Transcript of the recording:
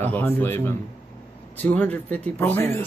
About Flavin. 250%. Bro, maybe.